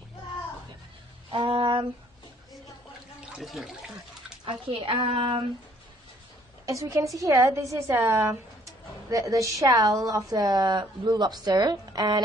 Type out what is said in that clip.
Okay, as we can see here, this is the shell of the blue lobster, and